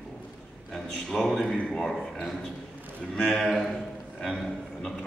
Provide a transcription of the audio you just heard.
And slowly we work, and the mayor and not.